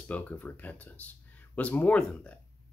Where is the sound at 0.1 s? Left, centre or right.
Left.